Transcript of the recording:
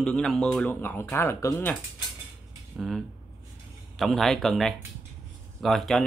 Đương với 50 luôn, ngọn khá là cứng nha. Ừ. Tổng thể cần đây. Rồi cho anh.